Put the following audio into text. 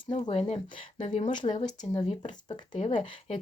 Новини, нові можливості, нові перспективи.